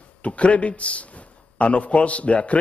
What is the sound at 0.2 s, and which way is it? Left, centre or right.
A man's voice, left.